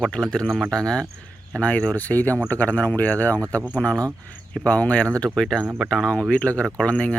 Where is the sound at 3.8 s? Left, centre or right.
Centre.